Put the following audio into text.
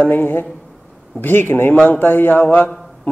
नहीं है, भीख नहीं मांगता है यहाँ वहाँ।